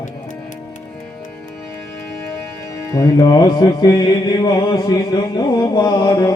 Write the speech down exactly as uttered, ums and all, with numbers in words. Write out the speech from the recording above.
કૈલાસ કે નિવાસી નમો. વાર.